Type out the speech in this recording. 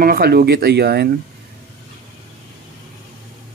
Mga kalugit, ayan.